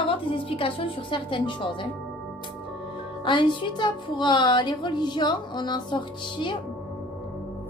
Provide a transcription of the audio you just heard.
Avoir des explications sur certaines choses, hein. Ensuite, pour les religions, on a sorti.